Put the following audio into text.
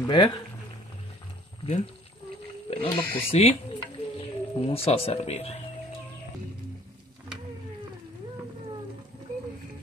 Ver. Bien. Apenas lo cocí. Vamos a servir.